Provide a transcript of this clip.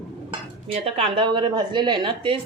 मी आता कांदा वगैरे भाजलेला आहे ना, तेच.